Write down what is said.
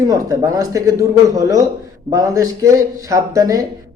অর্থে বাংলাদেশ থেকে দুর্বল হলেও বাংলাদেশকে সাবধানে।